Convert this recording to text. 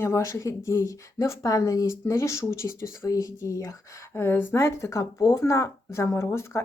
Ваших дій, невпевненість, нерішучість у своїх діях. Знаєте, така повна заморозка.